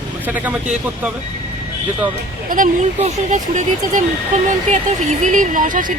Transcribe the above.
সেটাকে আমাকে এ করতে হবে, যেতে হবে। দাদা, মূল প্রশ্নটা ছুড়ে দিয়েছে যে মুখ্যমন্ত্রী এত ইজিলি নওশাদ।